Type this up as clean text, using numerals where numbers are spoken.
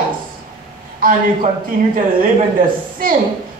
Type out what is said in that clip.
And you continue to live in the sin.